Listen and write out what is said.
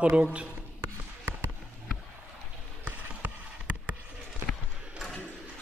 Produkt.